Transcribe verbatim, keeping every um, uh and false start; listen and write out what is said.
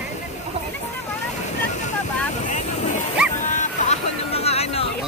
Paahon ng mga ano.